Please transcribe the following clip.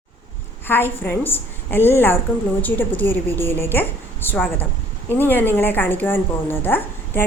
Hi friends, എല്ലാവർക്കും ക്ലോജിയുടെ പുതിയൊരു വീഡിയോയിലേക്ക് സ്വാഗതം. ഇന്ന് ഞാൻ നിങ്ങളെ കാണിക്കുവാൻ പോകുന്നത്.